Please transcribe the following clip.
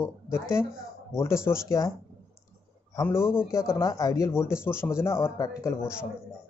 देखते हैं voltage source क्या है। हम लोगों को क्या करना है, ideal voltage source समझना और प्रैक्टिकल वोल्ट समझना है।